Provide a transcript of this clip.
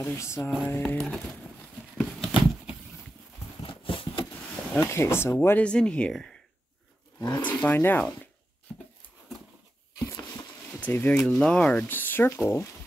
Other side. Okay, so what is in here? Let's find out. It's a very large circle.